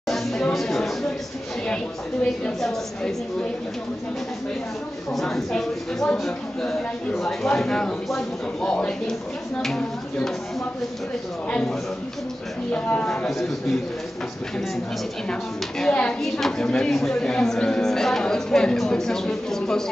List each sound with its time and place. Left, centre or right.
0.1 s a sound: centre
2.4 s speech: centre
5.1 s a man's voice: centre
12.7 s speech: centre
15.8 s speech: centre
16.2 s speech: centre